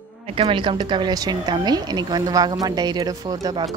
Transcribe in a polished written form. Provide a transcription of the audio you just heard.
வணக்கம், welcome to Kavilaswin Tamil. இன்றைக்கி வந்து வாகமான் டைரியோட ஃபோர்த்தை பார்க்க.